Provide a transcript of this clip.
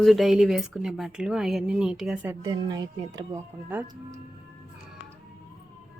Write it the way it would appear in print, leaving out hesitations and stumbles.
Daily వేసుకునే బట్టలు అవన్నీ నీట్గా సర్దాను నైట్ నిద్రపోకుండా.